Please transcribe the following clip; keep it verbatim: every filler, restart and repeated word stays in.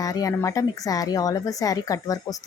Sari అనమాట. మీకు sari all over sari cut work వస్తుంది.